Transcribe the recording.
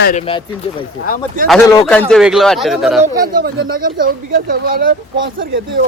रे, मॅचिंगचे पैसे. हा, मग तेच. असं लोकांचे वेगळं वाटतं रे जरा. लोकांचं म्हणजे नगरसेवक बिगरसेवक स्पॉन्सर घेते.